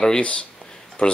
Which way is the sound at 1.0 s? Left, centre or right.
Left.